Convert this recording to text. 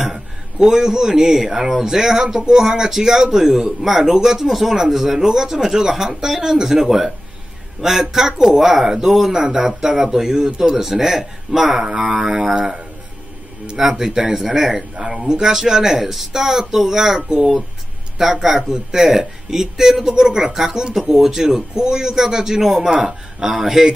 こういうふうに、前半と後半が違うという、まあ、6月もそうなんですが、6月のちょうど反対なんですね、これ。まあ、過去はどうなんだったかというとですね、まあ、なんと言ったらいいんですかね。昔はね、スタートがこう、高くて、一定のところからカクンとこう落ちる、こういう形の、まあ、平均。